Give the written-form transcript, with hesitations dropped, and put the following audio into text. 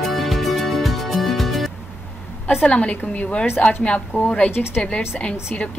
अस्सलाम वालेकुम व्यूवर्स, आज मैं आपको राइजेक्स tablets and syrup के